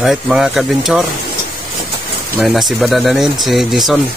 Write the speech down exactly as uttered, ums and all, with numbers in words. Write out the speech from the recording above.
Right mga ka-adventure, may nasibada na rin si Jason.